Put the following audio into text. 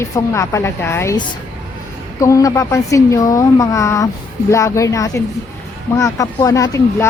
Fong nga pala, guys. Kung napapansin nyo, mga vlogger natin, mga kapwa nating vlogger,